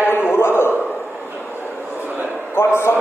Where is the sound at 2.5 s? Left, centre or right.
Left.